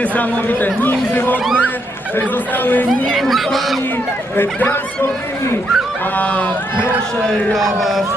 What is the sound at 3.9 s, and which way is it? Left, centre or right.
Speech, left.